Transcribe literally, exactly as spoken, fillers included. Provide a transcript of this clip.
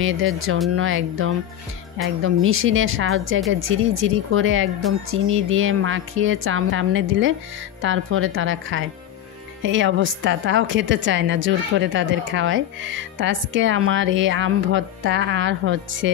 মেয়েদের জন্য একদম একদম মেশিনের সাহায্যে ঝিরি ঝিরি করে একদম চিনি দিয়ে মাখিয়ে চাম সামনে দিলে তারপরে তারা খায়, এই অবস্থা। তাও খেতে চায় না, জোর করে তাদের খাওয়ায়। তা আজকে আমার এই আম ভর্তা আর হচ্ছে।